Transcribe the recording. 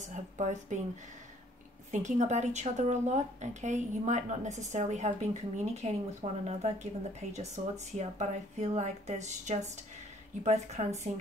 Have both been thinking about each other a lot, okay? You might not necessarily have been communicating with one another, given the Page of Swords here, but I feel like there's just, you both can't seem